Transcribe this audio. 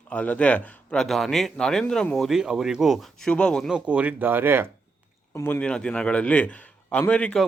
ಅಲ್ಲದೆ ಪ್ರಧಾನಿ ನರೇಂದ್ರ ಮೋದಿ ಅವರಿಗೂ ಶುಭವನ್ನು ಕೋರಿದ್ದಾರೆ. ಮುಂದಿನ ದಿನಗಳಲ್ಲಿ ಅಮೆರಿಕ.